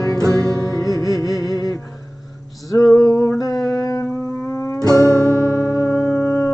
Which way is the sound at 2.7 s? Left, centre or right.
Left.